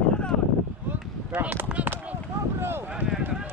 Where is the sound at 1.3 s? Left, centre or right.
Right.